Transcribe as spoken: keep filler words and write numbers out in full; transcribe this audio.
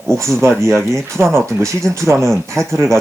옥수수밭 이야기 투라는 어떤 그 시즌 투라는 타이틀을 가지고.